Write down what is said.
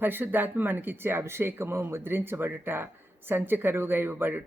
పరిశుద్ధాత్మ మనకిచ్చే అభిషేకము, ముద్రించబడుట, సంచి కరువుగా ఇవ్వబడుట.